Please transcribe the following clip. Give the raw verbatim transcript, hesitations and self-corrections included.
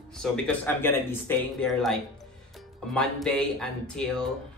So because I'm gonna be staying there like Monday until